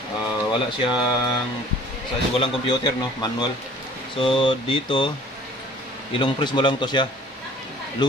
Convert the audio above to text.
Wala siyang, walang computer, no, manual. So dito, ilong press mo lang to siya.